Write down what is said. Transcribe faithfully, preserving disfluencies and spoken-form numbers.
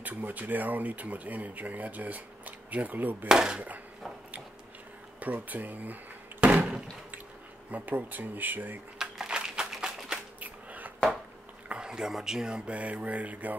Too much of that. I don't need too much energy drink. I just drink a little bit of it. Protein. My protein shake. Got my gym bag ready to go.